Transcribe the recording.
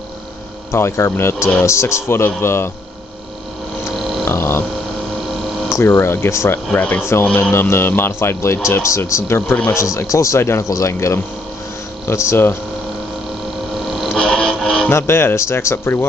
Polycarbonate, 6 foot of clear gift wrapping film, and the modified blade tips. They're pretty much as close to identical as I can get them. So it's not bad. It stacks up pretty well.